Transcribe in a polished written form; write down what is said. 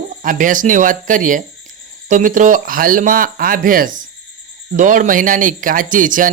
આ ભેંસની વાત કરીએ તો મિત્રો, હાલમાં આ ભેંસ 1.5 મહિનાની કાચી છે.